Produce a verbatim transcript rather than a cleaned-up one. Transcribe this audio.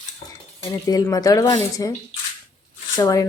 એને તેલમાં તળવાની છે. સવારે.